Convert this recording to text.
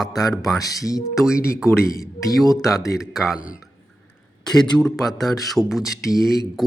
পাতার বাঁশি তৈরি করে দিও তাদের কাল। খেজুর পাতার সবুজ টিয়ে।